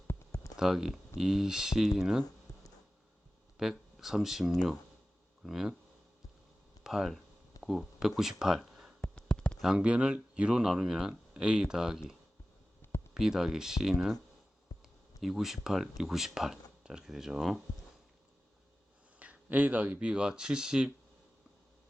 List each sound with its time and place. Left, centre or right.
0.6 s speech: centre
2.5 s a sound: left
3.6 s speech: centre
6.8 s speech: centre
9.0 s a sound: centre
9.6 s speech: centre
13.1 s speech: centre
15.2 s speech: centre
19.2 s speech: right